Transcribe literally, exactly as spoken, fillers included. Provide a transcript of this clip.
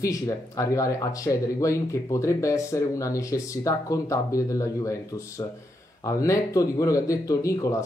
Difficile arrivare a cedere Higuain, che potrebbe essere una necessità contabile della Juventus. Al netto di quello che ha detto Nicolas.